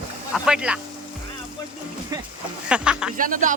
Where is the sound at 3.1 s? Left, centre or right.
Right.